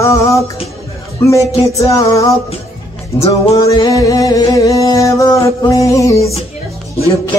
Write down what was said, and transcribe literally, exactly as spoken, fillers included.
Talk, make you talk, do whatever please. You can.